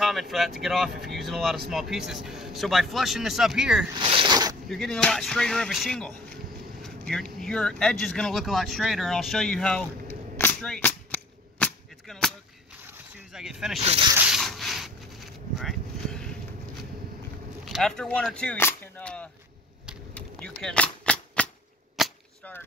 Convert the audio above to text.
Common for that to get off if you're using a lot of small pieces. So by flushing this up here, you're getting a lot straighter of a shingle. Your edge is going to look a lot straighter, and I'll show you how straight it's going to look as soon as I get finished over here. All right. After one or two, you can start.